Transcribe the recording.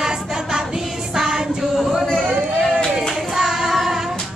Tetap disanjung.